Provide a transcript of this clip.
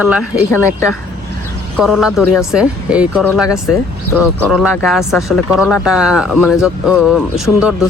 আল্লাহ, এখানে একটা করলা ধরে আছে, এই করলা গাছে। তো করলা গাছ আসলে করলাটা মানে যত সুন্দর।